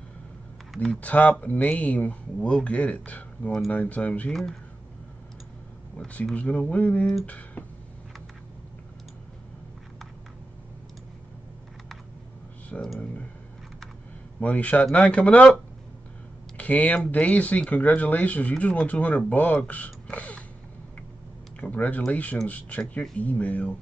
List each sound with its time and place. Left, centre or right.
0.9 s speech: centre
4.3 s speech: centre
6.0 s speech: left
12.7 s speech: centre
14.4 s speech: centre
16.5 s speech: centre
21.5 s speech: centre